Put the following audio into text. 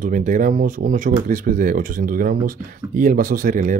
20 gramos, unos Choco Krispis de 800 gramos y el vaso cerealero.